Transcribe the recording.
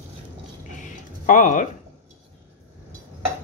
और।